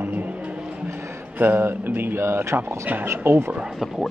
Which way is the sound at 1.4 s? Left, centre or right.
Right.